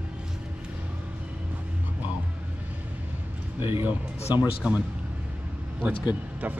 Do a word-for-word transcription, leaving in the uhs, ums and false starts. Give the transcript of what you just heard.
Wow. There you go. Summer's coming. That's good. Definitely.